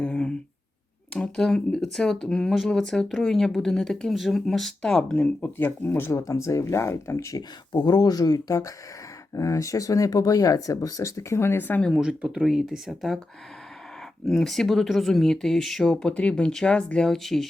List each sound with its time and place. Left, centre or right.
0.0 s a sound: centre
1.1 s speech: centre; by 7.3 s left
7.3 s speech: left
11.9 s speech: centre
14.3 s speech: centre
17.1 s speech: centre